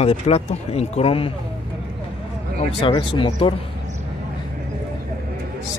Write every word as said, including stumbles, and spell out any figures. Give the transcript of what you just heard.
De plato en cromo. Vamos a ver su motor.